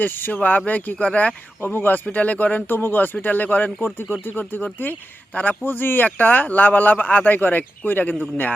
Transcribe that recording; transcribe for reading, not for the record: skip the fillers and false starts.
উদ্দেশ্যভাবে কি করে, অমুক হসপিটালে করেন, তমুক হসপিটালে করেন, করতে করতে করতে করতে তারা পুঁজি একটা লাভালাভ আদায় করে কইরা কিন্তু নেয়।